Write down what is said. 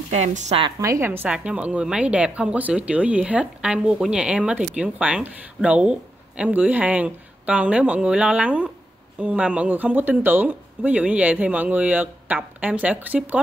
Kèm sạc, máy kèm sạc nha mọi người, máy đẹp không có sửa chữa gì hết. Ai mua của nhà em thì chuyển khoản đủ em gửi hàng. Còn nếu mọi người lo lắng mà mọi người không có tin tưởng, ví dụ như vậy thì mọi người cọc em sẽ ship code.